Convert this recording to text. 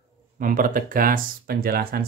Mempertegas penjelasan.